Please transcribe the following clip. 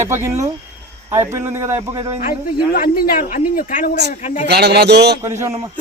అయిపోయి ఇల్లు, అయిపోయి ఇల్లు ఉంది కదా, అయిపోయి ఎటు పోయింది? ఇల్లు అమ్మినారు, అమ్మిన కాడ కూడా. కాడకు రాదు. కొంచెం ఉండమ్మా.